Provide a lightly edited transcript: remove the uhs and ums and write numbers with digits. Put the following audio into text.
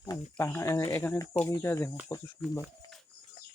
আর পাহাড়, এখানের প্রকৃতিটা দেখো কত সুন্দর।